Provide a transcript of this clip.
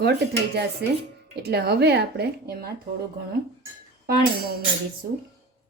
ઘટ થઈ જશે, એટલે હવે આપણે એમાં થોડું ઘણું પાણી ઉમેરીશું.